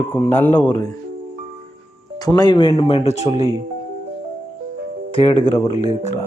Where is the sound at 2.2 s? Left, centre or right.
Centre.